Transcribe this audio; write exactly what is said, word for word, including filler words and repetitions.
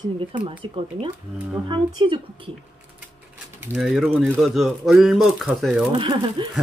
게 참 맛있거든요. 음. 황치즈 쿠키. 예, 여러분 이거 저 얼먹하세요.